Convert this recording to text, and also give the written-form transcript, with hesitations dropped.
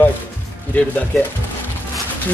いて入れるだけ。